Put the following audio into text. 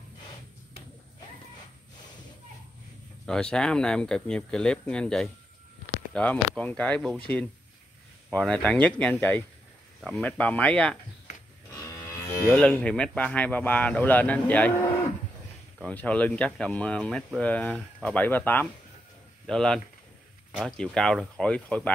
Rồi sáng hôm nay em kịp nhịp clip nha anh chị. Đó, một con cái bô xin. Bò này tặng nhất nha anh chị. Tầm mét ba mấy á. Giữa lưng thì mét 32 33 đổ lên đó anh chị. Còn sau lưng chắc tầm mét 37 38 đổ lên. Đó, chiều cao rồi khỏi bàn.